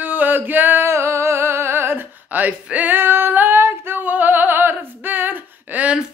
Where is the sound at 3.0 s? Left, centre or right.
Right.